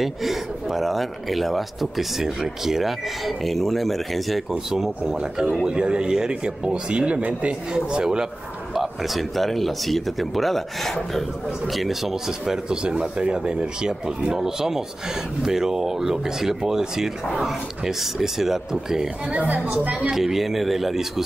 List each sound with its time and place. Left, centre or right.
0.0 s speech: centre
4.5 s speech: centre; by 7.5 s right
7.7 s speech: centre
8.7 s speech: centre
19.3 s a woman's voice: right
20.1 s speech: centre